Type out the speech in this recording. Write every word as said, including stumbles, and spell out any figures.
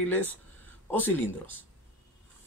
O cilindros.